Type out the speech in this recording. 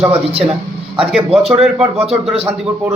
দিচ্ছে না। আজকে বছরের পর বছর ধরে শান্তিপুর পৌর।